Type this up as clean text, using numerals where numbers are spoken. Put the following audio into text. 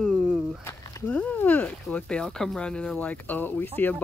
Look, look, they all come running. They're like, oh, we see a